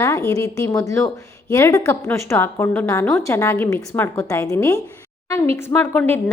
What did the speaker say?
ಈ ರೀತಿ ಮೊದಲು 2 ಕಪ್ನಷ್ಟು ಹಾಕ್ಕೊಂಡು ನಾನು ಚೆನ್ನಾಗಿ ಮಿಕ್ಸ್ ಮಾಡ್ಕೋತಾ ಇದ್ದೀನಿ. ಚೆನ್ನಾಗಿ ಮಿಕ್ಸ್ ಮಾಡ್ಕೊಂಡಿದ್ದ.